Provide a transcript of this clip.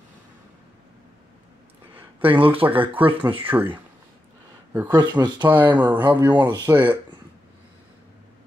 Thing looks like a Christmas tree, or Christmas time, or however you want to say it.